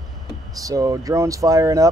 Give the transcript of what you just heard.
So drone's firing up.